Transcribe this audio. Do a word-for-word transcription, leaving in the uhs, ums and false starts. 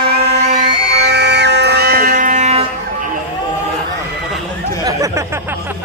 ลงลงลงยังไม่ได้ลงเทื่อเลย.